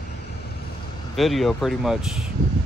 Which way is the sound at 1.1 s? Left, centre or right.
Centre.